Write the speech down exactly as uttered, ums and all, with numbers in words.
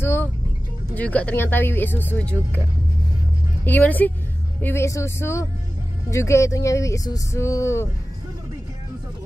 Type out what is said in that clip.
Juga ternyata Wiwi Susu juga. Ya gimana sih? Wiwi Susu juga itunya Wiwi Susu.